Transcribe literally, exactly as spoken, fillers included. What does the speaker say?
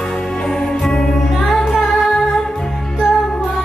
Menggunakan.